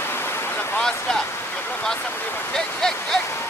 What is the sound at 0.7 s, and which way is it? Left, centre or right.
Speech, centre.